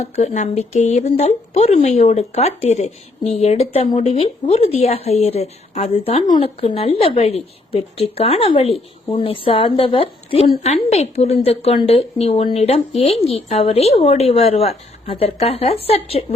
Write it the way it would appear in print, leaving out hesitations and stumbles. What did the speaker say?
உனக்கு நம்பிக்கை இருந்தால் பொறுமையோடு காத்திரு. நீ எடுத்த முடிவில் உறுதியாக இரு. அதுதான் உனக்கு நல்ல வழி, வெற்றிக்கான வழி. உன்னை சார்ந்தவர் உன் அன்பை புரிந்து கொண்டு நீ உன்னிடம் ஏங்கி அவரே ஓடி வருவார். அதற்காக சற்று.